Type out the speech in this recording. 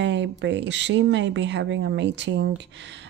She may be having a meeting.